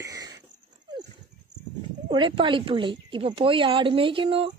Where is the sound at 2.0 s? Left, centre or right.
Right.